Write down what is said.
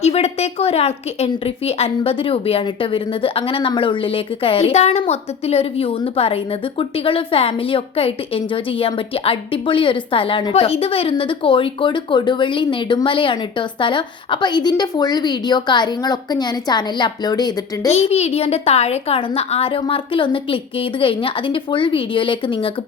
ഇവിടത്തേക്ക് ഒരാൾക്ക് entry fee 50 രൂപയാണ് കേട്ടോ വരുന്നത്. അങ്ങനെ നമ്മൾ ഉള്ളിലേക്ക് കയറി. ഇതാണ് മൊത്തത്തിലൊരു വ്യൂ എന്ന് പറയുന്നത്. കുട്ടികളും ഫാമിലിയും ഒക്കെ ആയിട്ട് എൻജോയ് ചെയ്യാൻ പറ്റിയ അടിപൊളി ഒരു സ്ഥലമാണ് കേട്ടോ. ഇത് വരുന്നത് കോഴിക്കോട് കൊടുവള്ളി നെടുമലയാണ് കേട്ടോ സ്ഥലം. അപ്പൊ ഇതിന്റെ ഫുൾ വീഡിയോ കാര്യങ്ങളൊക്കെ ഞാൻ ചാനലിൽ അപ്ലോഡ് ചെയ്തിട്ടുണ്ട്. ഈ വീഡിയോന്റെ താഴെ കാണുന്ന ആരോ മാർക്കിൽ ഒന്ന് ക്ലിക്ക് ചെയ്ത് കഴിഞ്ഞാൽ അതിന്റെ ഫുൾ വീഡിയോയിലേക്ക് നിങ്ങൾക്ക്